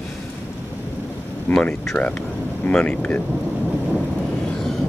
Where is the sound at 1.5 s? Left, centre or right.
Left.